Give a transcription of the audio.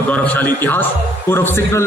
गौरवशाली इतिहास, Corps of Signal.